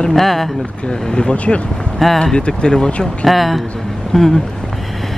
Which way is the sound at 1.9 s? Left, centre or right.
Centre.